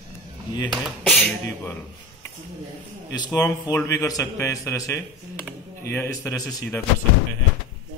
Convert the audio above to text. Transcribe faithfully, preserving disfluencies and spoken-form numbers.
ये है L E D bulb. इसको हम फोल्ड भी कर सकते हैं इस तरह से, या इस तरह से सीधा कर सकते हैं।